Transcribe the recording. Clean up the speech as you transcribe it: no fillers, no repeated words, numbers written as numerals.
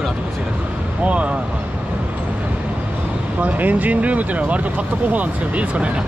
ラーとかついてるから。はいはいはい。まあ、エンジンルームっていうのは割とカット候補なんですけど、いいですかね。